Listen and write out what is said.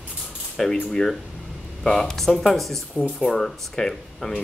A bit weird, but sometimes it's cool for scale.